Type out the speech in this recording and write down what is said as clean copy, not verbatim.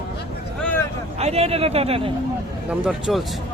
দাম দর চলছে।